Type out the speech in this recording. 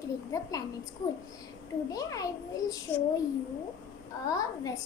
The Planet School. Today I will show you a